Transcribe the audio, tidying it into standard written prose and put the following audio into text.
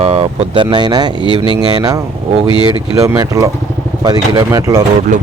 పొద్దున్నైనా evening అయినా ఒక 7 కిలోమీటర్లు 10 కిలోమీటర్ల రోడ్లు.